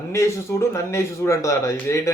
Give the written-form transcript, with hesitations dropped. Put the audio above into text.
నన్నేసి చూడు నన్నేసి చూడు అంటదట. ఇదేంటి?